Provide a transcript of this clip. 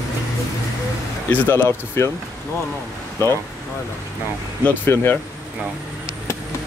Is it allowed to film? No. No? No. No. Not film here? No.